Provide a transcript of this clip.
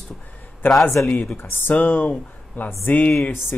Traz ali educação, lazer,